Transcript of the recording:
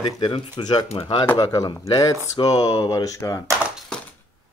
Dediklerin tutacak mı? Hadi bakalım. Let's go Barış Kaan.